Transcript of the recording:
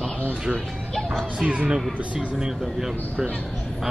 Our own jerk. Season it with the seasonings that we have in the crib.